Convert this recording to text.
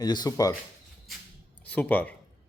এই যে super super.